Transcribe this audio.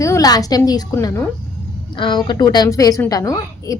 Last time తీసుకున్నాను, ఒక 2 times వేసి ఉంటాను.